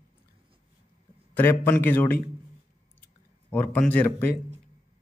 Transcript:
53 की जोड़ी और पंजे रप्पे।